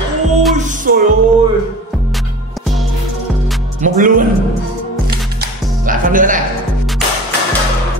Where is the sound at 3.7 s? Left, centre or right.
Right.